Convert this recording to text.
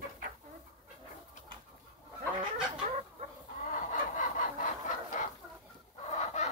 (no speech)